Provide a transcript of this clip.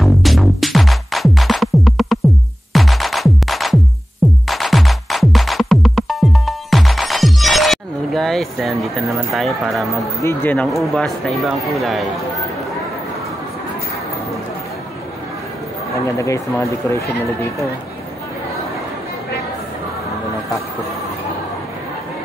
Hello guys, nandito naman tayo para mag-video ng ubas na iba ang kulay. Ang ganda guys mga decoration nila dito. Ang ganda ng cactus.